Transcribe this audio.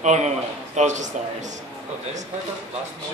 Oh no, that was just ours. Oh, didn't we play that last?